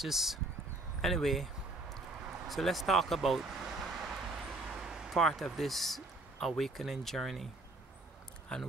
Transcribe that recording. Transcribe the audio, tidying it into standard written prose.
Just anyway, so let's talk about part of this awakening journey and